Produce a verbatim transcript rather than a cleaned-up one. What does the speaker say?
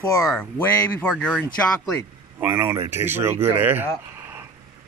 Before, way before they're in chocolate. I know they taste real good, eh? Yeah.